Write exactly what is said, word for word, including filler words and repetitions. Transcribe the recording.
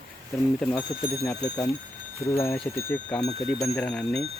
तर मित्रांनो, अशाच पद्धतीने आपलं काम सुरू राहणार, शेतीचे कामं कधी बंद राहणार नाही.